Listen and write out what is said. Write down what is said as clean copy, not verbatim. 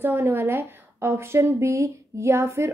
होने वाला है? ऑप्शन बी या फिर।